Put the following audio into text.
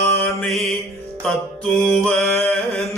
தத்துவ.